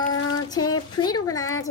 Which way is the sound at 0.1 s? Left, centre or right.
Left.